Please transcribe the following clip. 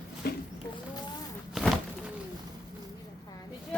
ผงนัว มีหลักฐาน